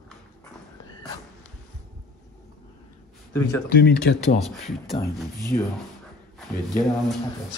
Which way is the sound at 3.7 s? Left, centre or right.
Left.